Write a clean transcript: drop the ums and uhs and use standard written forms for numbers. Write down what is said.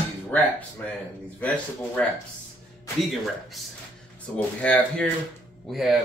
These wraps, man. These vegetable wraps, vegan wraps. So what we have here, we have